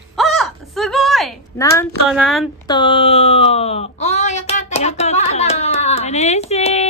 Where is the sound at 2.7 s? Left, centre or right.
Centre.